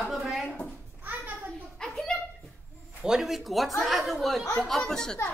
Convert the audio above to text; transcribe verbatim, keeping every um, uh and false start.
Rubber band. What do we? What's the other word? The opposite.